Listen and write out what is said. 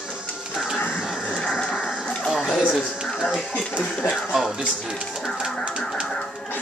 Oh, this is. Oh, this is his.